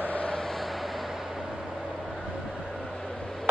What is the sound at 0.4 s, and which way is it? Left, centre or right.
Vehicle, centre.